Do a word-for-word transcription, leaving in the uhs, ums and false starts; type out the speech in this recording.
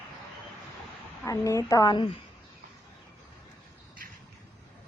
อันนี้ตอน